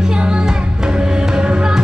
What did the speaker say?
Can't let the river.